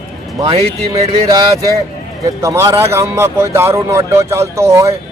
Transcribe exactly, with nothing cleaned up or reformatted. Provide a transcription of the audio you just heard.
માહિતી મેળવી રહ્યા છે કે તમારા ગામમાં કોઈ દારૂનો અડ્ડો ચાલતો હોય.